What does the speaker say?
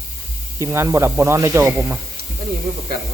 ทีมงานบ่ดับบ่นอนได้เจ้ากับผมอะ อันนี้มีประกัน